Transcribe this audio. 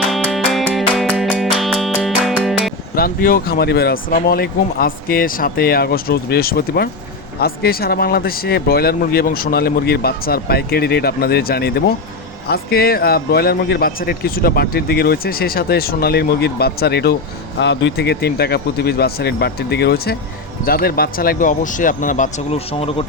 প্রাণপ্রিয় খামারি ভাইরা, আসসালামু আলাইকুম। আজকে 7ই আগস্ট রোজ বৃহস্পতিবার। আজকে সারা বাংলাদেশে ব্রয়লার মুরগি এবং সোনালী মুরগির বাচ্চার পাইকারি রেট আপনাদের জানিয়ে দেবো। আজকে ব্রয়লার মুরগির বাচ্চা রেট কিছুটা বাড়তির দিকে রয়েছে, সেই সাথে সোনালী মুরগির বাচ্চা রেটও 2 থেকে 3 টাকা প্রতি পিস বাচ্চা রেট বাড়তির দিকে রয়েছে। যাদের বাচ্চা লাগবে অবশ্যই আপনারা বাচ্চাগুলো সংগ্রহ করতে।